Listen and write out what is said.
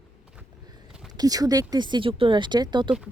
কিছু দেখতেছি যুক্তরাষ্ট্রে, তত।